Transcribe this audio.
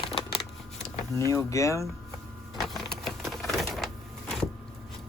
New game.